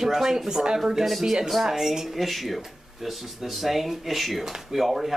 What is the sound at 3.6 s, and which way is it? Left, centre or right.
Speech, centre.